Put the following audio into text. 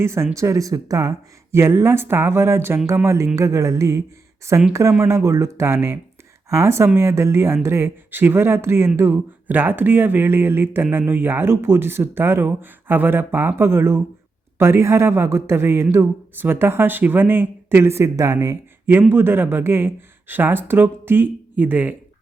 ಸಂಚರಿಸುತ್ತಾ ಎಲ್ಲ ಸ್ಥಾವರ ಜಂಗಮ ಲಿಂಗಗಳಲ್ಲಿ ಸಂಕ್ರಮಣಗೊಳ್ಳುತ್ತಾನೆ. ಆ ಸಮಯದಲ್ಲಿ ಅಂದರೆ ಶಿವರಾತ್ರಿಯಂದು ರಾತ್ರಿಯ ವೇಳೆಯಲ್ಲಿ ತನ್ನನ್ನು ಯಾರು ಪೂಜಿಸುತ್ತಾರೋ ಅವರ ಪಾಪಗಳು ಪರಿಹಾರವಾಗುತ್ತವೆ ಎಂದು ಸ್ವತಃ ಶಿವನೇ ತಿಳಿಸಿದ್ದಾನೆ ಎಂಬುದರ ಬಗ್ಗೆ ಶಾಸ್ತ್ರೋಕ್ತಿ ಇದೆ.